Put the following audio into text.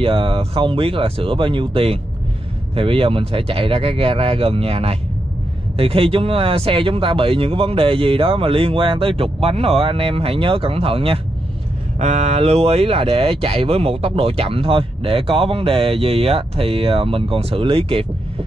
Giờ không biết là sửa bao nhiêu tiền. Thì bây giờ mình sẽ chạy ra cái gara gần nhà này. Thì khi xe chúng ta bị những cái vấn đề gì đó mà liên quan tới trục bánh rồi, anh em hãy nhớ cẩn thận nha. Lưu ý là để chạy với một tốc độ chậm thôi, để có vấn đề gì á thì mình còn xử lý kịp.